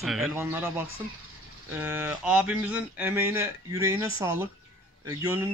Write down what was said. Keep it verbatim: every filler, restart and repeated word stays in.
Evet. Elvanlara baksın. Ee, abimizin emeğine, yüreğine sağlık. E, gönlüne